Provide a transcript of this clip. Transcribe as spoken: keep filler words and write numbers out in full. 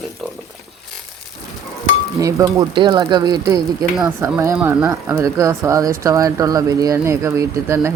ഇട്ട് കൊടുക്കാം. ഇനിയിപ്പം കുട്ടികളൊക്കെ വീട്ടിൽ ഇരിക്കുന്ന സമയമാണ്. അവർക്ക് സ്വാദിഷ്ടമായിട്ടുള്ള ബിരിയാണിയൊക്കെ വീട്ടിൽ തന്നെ.